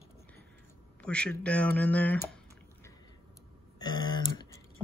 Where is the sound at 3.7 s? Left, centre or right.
Centre.